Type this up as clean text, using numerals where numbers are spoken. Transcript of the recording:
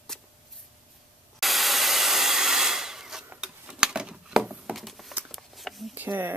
Okay.